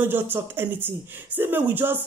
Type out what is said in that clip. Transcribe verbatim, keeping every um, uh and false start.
No just talk anything. Say make we just.